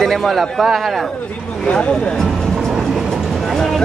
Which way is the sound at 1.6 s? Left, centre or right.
Left.